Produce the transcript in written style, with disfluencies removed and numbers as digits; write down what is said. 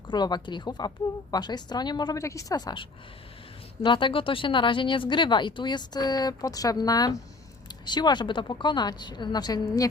Królowa kielichów, a po waszej stronie może być jakiś cesarz. Dlatego to się na razie nie zgrywa i tu jest potrzebna siła, żeby to pokonać. Znaczy nie.